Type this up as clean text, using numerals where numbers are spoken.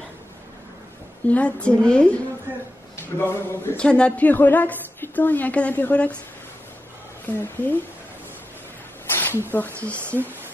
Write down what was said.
La télé. Canapé relax. Putain, il y a un canapé relax. Canapé. Une porte ici.